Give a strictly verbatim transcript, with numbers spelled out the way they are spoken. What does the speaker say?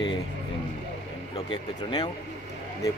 En, en lo que es Petroneu.